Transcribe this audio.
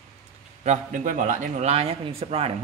Rồi, đừng quên bỏ lại cho em một like nhé, cũng như subscribe để.